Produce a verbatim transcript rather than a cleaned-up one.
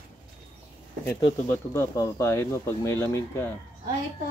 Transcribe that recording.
Ito, tuba-tuba, papahid mo pag may lamig ka. Ah, ito.